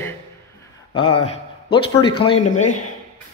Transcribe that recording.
Looks pretty clean to me.